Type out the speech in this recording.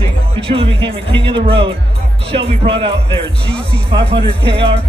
The truly became a king of the road. Shelby brought out their GT500 KR.